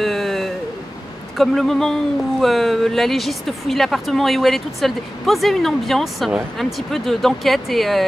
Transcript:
Comme le moment où la légiste fouille l'appartement et où elle est toute seule, poser une ambiance, un petit peu d'enquête. Et